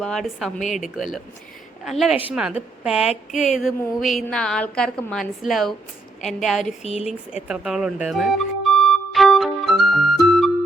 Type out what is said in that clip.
ഒരുപാട് സമയം എടുക്കുമല്ലോ. നല്ല വിഷമമാണ്. അത് പാക്ക് ചെയ്ത് മൂവ് ചെയ്യുന്ന ആൾക്കാർക്ക് മനസ്സിലാവും എന്റെ ആ ഒരു ഫീലിങ്സ് എത്രത്തോളം ഉണ്ടെന്ന്.